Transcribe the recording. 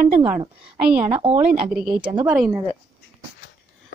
രണ്ടും കാണും. അതിനെയാണ് all in aggregate എന്ന് പറയുന്നത്.